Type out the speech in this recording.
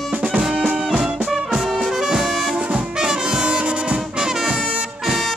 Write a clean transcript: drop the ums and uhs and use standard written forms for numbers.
(no speech)